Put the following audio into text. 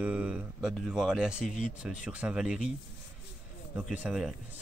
Bah, de devoir aller assez vite sur Saint-Valéry. Donc Saint-Valéry.